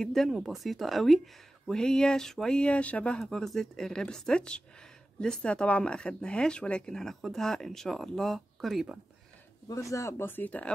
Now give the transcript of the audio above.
جدا وبسيطة قوي، وهي شوية شبه غرزة ال rib stitch، لسه طبعا ما اخدناهاش ولكن هناخدها ان شاء الله قريبا. غرزة بسيطة.